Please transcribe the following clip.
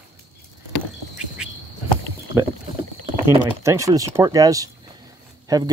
But anyway, thanks for the support, guys. Have a good